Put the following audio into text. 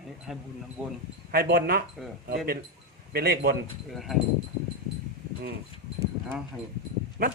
ให้บุญนะบน ให้บนเนาะ เออ เออเป็นเลขบน เออให้ อืม เอาให้ มัน